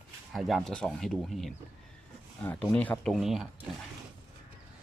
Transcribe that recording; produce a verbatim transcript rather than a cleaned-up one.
พยายามจะส่องให้ดูให้เห็น อ่าตรงนี้ครับตรงนี้ครับ